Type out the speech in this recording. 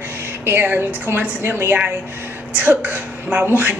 And coincidentally, I took my one.